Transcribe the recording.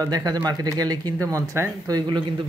দেখা যায় মার্কেটে গেলে কিনতে মন চায়, তো এগুলো কিন্তু।